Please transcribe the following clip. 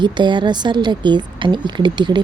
तयार असाल लगेच आणि इकडे तिकडे.